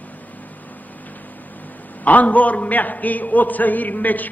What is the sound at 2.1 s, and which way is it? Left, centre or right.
A man's voice, left.